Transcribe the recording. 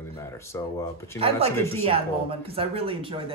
Matter. So, but you know, I'd like a Dion moment because I really enjoyed that.